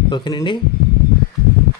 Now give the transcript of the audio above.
ఓకేనండి.